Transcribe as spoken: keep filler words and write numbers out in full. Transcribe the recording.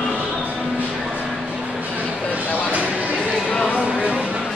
Because I want to.